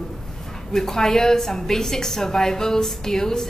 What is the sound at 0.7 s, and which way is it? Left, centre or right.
A woman's voice, centre.